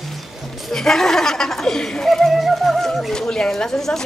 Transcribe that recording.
Julián es la sensación.